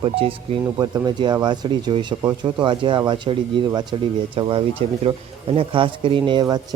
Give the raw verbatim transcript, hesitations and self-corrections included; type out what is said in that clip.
જે સ્ક્રીન ઉપર તમે જે આ વાછડી જોઈ શકો છો, તો આજે આ વાછડી ગીર વાછડી વેચવામાં આવી છે મિત્રો. અને ખાસ કરીને એ વાત છે.